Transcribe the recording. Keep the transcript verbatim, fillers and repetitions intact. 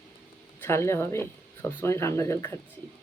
ছাড়লে হবে? সবসময় ঠান্ডা জল খাচ্ছি।